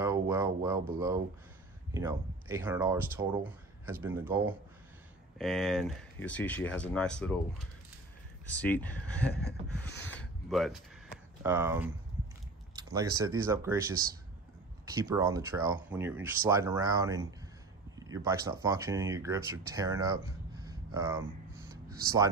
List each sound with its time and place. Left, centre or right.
0.0 s speech: centre
9.7 s a sound: centre
11.4 s speech: centre